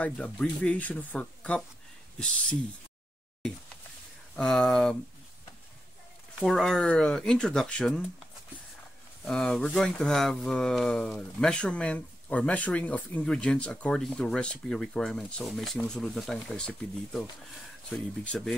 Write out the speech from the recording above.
The abbreviation for cup is C. For our introduction, we're going to have measurement or measuring of ingredients according to recipe requirements. So may sinusunod na tayong recipe dito. So ibig sabihin,